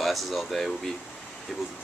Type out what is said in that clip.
Classes all day, we'll be able to